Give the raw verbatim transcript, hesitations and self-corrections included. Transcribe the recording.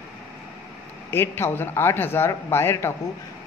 Eight thousand, आठ हजार बाहेर टाकू.